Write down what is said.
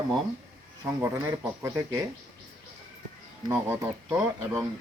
মম সংগঠনের পক্ষ থেকে নগদ অর্থ এবং